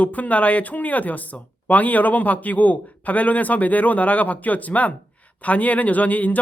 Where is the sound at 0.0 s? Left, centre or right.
Left.